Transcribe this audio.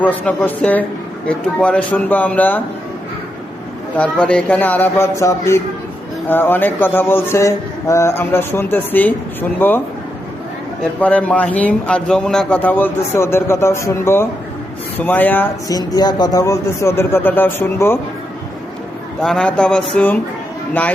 প্রশ্ন করছে, একটু পরে শুনবো আমরা। তারপরে এখানে আরাফাত সাব্বিক অনেক কথা বলছে, আমরা শুনতেছি, শুনবো। এরপরে মাহিম আর যমুনা কথা বলতেছে, ওদের কথাও শুনবো। সুমাইয়া, সিনথিয়া কথা বলতেছে, ওদের কথাটাও শুনবো। তানহা তাবাসসুম।